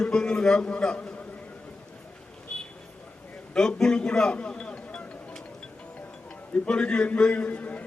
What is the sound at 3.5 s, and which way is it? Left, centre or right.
A man's voice, centre.